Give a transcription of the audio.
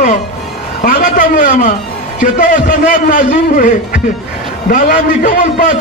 هغه ته هم وایم چې ته اوس نایب ناظم وې، دا لاندې کول.